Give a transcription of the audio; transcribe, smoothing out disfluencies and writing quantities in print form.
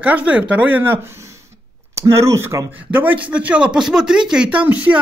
Каждое второе на русском. Давайте сначала посмотрите, и там все.